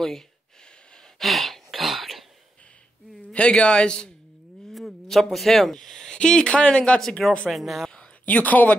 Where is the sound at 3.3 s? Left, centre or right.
Left.